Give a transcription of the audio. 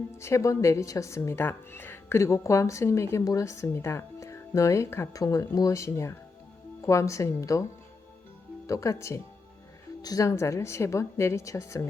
세 번 내리쳤습니다. 그리고 고암 스님에게 물었습니다. 너의 가풍은 무엇이냐? 고암 스님도 똑같이 주장자를 세 번 내리쳤습니다.